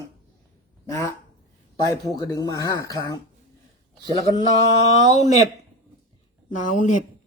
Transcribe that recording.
นะ ไปภูกระดึงมา5 ครั้ง เสร็จแล้วก็หนาวเหน็บ หนาวเหน็บ